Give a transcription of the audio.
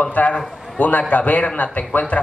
Encontrar una caverna, te encuentras.